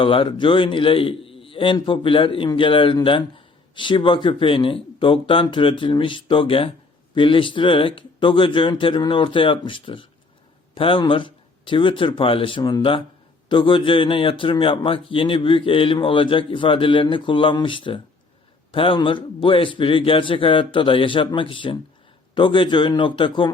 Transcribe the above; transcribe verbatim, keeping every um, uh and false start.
Coin ile en popüler imgelerinden Shiba köpeğini, Dog'dan türetilmiş Doge, birleştirerek Dogecoin terimini ortaya atmıştır. Palmer, Twitter paylaşımında "Dogecoin'e yatırım yapmak yeni büyük eğilim olacak" ifadelerini kullanmıştı. Palmer bu espriyi gerçek hayatta da yaşatmak için dogecoin nokta com.